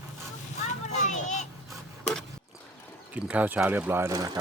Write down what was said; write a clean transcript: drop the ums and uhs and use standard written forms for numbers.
กินข้าวเช้าเรียบร้อยแล้วนะครั